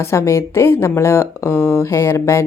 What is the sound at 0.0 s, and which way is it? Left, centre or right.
Speech, left.